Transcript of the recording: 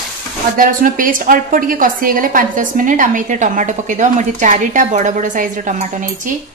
ଅଦା ରସୁଣ ପେଷ୍ଟ ଅଳ୍ପ ଟିକେ କଷି ହେଇଗଲେ 5-10 ମିନିଟ୍ ଆମେ ଏଥିରେ ଟମାଟୋ ପକେଇଦେବା। ମୁଁ ଏଠି 4ଟା ବଡ଼ ବଡ଼ ସାଇଜ୍ର ଟମାଟୋ ନେଇଛି।